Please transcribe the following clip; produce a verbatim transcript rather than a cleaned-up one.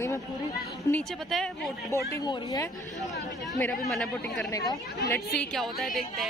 मैं पूरी नीचे पता है वो बोटिंग हो रही है, मेरा भी मन है बोटिंग करने का। Let's see क्या होता है, देखते हैं।